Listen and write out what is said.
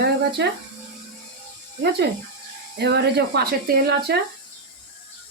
হয়ে গেছে, ঠিক আছে। এবারে যে পাশে তেল আছে।